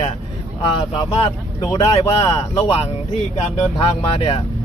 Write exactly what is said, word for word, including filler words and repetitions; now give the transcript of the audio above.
สามารถดูได้ว่าระหว่างที่การเดินทางมาเนี่ย